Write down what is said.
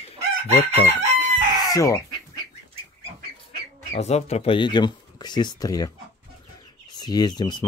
Вот так. Все. А завтра поедем к сестре. Съездим с